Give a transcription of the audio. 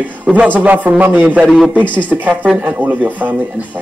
With lots of love from Mummy and Daddy, your big sister Catherine, and all of your family and friends.